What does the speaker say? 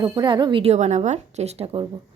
উপরে আরও ভিডিও বানাবার চেষ্টা করব।